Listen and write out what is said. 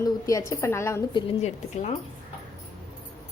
வந்து ஊற்றியாச்சு. இப்போ நல்லா வந்து பிழிஞ்சு எடுத்துக்கலாம்.